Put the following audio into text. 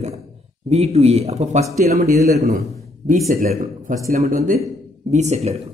B to ஏ. அப்போ first element எதில் இருக்கணும்? பி செட்டில் இருக்கணும். ஃபஸ்ட் எலமெண்ட் வந்து பி செட்டில் இருக்கணும்.